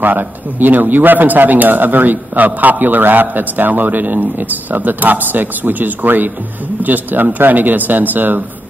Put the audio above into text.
Product. You know, you referenced having a very popular app that's downloaded, and it's of the top six, which is great. Just, I'm trying to get a sense of